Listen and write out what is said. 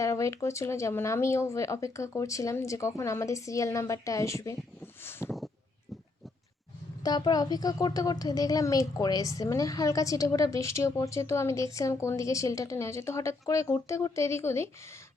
তারা ওয়েট করছিল, যেমন আমিও অপেক্ষা করছিলাম যে কখন আমাদের সিরিয়াল নাম্বারটা আসবে। তারপর অপেক্ষা করতে করতে দেখলাম মেঘ করে এসছে, মানে হালকা ছিটেফোঁটা বৃষ্টিও পড়ছে। তো আমি দেখছিলাম কোন দিকে শেল্টারটা নেওয়া যায়। তো হঠাৎ করে ঘুরতে ঘুরতে এদিক ওদিক।